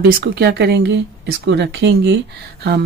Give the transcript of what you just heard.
अब इसको क्या करेंगे, इसको रखेंगे हम।